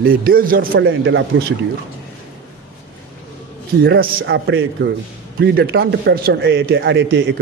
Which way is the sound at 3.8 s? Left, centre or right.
Right.